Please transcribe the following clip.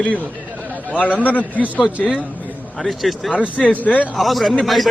తెలియదు. వాళ్ళందరిని తీసుకొచ్చి అరెస్ట్ చేస్తే అప్పుడు అన్ని బయట.